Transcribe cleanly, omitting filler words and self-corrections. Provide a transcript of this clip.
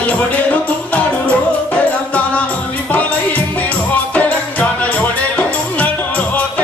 ఎవడేలుతున్నాడు రో తెలంగాణ. పాలయ్యింది రో తెలంగాణ, ఎవడేలుతున్నాడు రో.